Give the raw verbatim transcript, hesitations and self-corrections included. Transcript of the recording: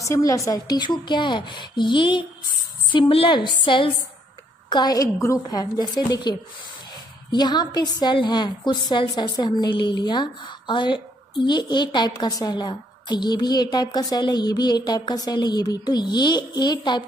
Similar cell. Tissue क्या है? ये सिमिलर सेल्स का एक ग्रुप है। जैसे देखिए यहाँ पे सेल है, कुछ सेल्स ऐसे हमने ले लिया और ये ए टाइप का सेल है, ये भी ए टाइप का सेल है, ये भी ए टाइप का सेल है, ये भी, तो ये ए टाइप।